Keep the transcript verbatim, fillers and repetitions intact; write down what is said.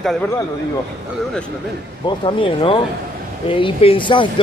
De verdad lo digo. No, de una yo también. Vos también, ¿no? Eh, y pensás.